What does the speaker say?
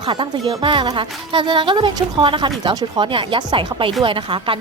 ขาตั้งจะเยอะมากนะคะหลังจากนั้นก็จะเป็นชุดคอสนะคะหมิงจะเอาชุดคอสเนี่ยยัดใส่เข้าไปด้วยนะคะกัน